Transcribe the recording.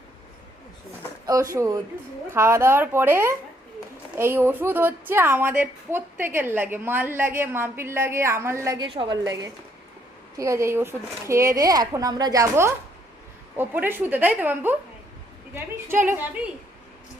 ওষুধ খাওয়া দাওয়ার পরে এই ওষুধ হচ্ছে আমাদের প্রত্যেকের লাগে, মার লাগে, মাম্পির লাগে, আমার লাগে, সবার লাগে। ঠিক আছে, এই ওষুধ খেয়ে দে। এখন আমরা যাব ওপরে শুতে, তাই তো মাম্পু? চলো। যাবি?